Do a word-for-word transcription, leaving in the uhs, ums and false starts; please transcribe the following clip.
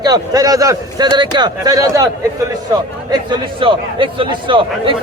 চার হাজার, চার হাজার একা, চার হাজার একচল্লিশশো, একচল্লিশশো, একচল্লিশশো।